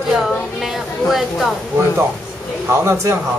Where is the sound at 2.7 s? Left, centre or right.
Right.